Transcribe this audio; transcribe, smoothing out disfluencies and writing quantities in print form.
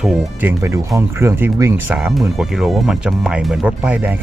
ถูกจริงไปดูห้องเครื่องที่วิ่ง 30,000 กว่ากิโลว่ามันจะใหม่เหมือนรถป้ายแดง